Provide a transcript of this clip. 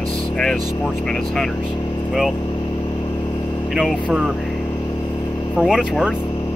As sportsmen, as hunters? Well, you know, for what it's worth,